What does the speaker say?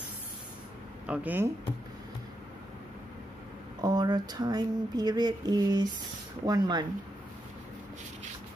Okay. Or a time period is 1 month.